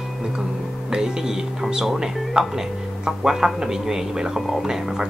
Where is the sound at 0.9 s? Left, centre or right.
Centre.